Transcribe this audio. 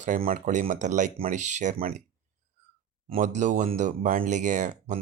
Subscribe ಮಾಡ್ಕೊಳ್ಳಿ ಮತ್ತು like ಮಾಡಿ, ಶೇರ್ ಮಾಡಿ. ಮೊದಲು ಒಂದು ಬಾಣಲಿಗೆ ಒಂದು.